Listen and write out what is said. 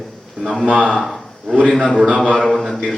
ನಮ್ಮ ಊರಿನ ಋಣಭಾರವನ್ನು.